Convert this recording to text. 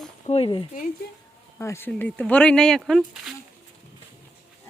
কই রে? আসলে তো বড়ই নাই এখন।